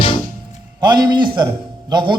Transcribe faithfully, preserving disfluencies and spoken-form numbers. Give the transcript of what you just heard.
Pani minister, dowód.